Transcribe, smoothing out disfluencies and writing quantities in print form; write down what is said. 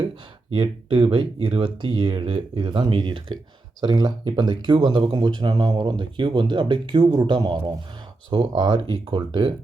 8/27 இதுதான் மீதி இருக்குது. சரிங்களா? இப்போ இந்த க்யூப் அந்த பக்கம் போச்சுன்னா என்ன வரும்? இந்த க்யூப் வந்து அப்படியே க்யூப் ரூட்டாக மாறும். So R equal to